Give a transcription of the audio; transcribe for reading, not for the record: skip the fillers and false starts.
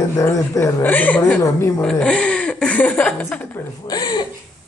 Reventador de perro, te morde los mismos, ¿eh? Como si te perfora.